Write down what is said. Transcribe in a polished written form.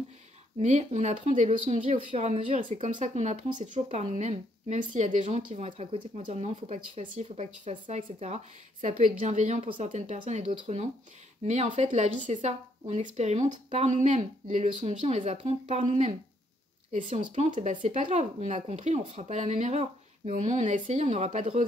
Mais on apprend des leçons de vie au fur et à mesure et c'est comme ça qu'on apprend, c'est toujours par nous-mêmes. Même s'il y a des gens qui vont être à côté pour dire non, faut pas que tu fasses ci, faut pas que tu fasses ça, etc. Ça peut être bienveillant pour certaines personnes et d'autres non. Mais en fait, la vie, c'est ça. On expérimente par nous-mêmes. Les leçons de vie, on les apprend par nous-mêmes. Et si on se plante, eh ben, c'est pas grave. On a compris, on fera pas la même erreur. Mais au moins, on a essayé, on n'aura pas de regrets.